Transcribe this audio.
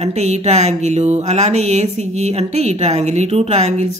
అంటే ఈ ట్రయాంగిల్, అలానే ఏసిఈ అంటే ఈ ట్రయాంగిల్, ఈ టూ ట్రయాంగిల్స్.